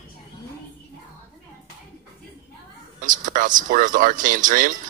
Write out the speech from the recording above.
Proud supporter of the Arcane Dream.